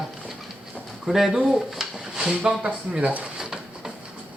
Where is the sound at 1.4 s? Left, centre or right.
Centre.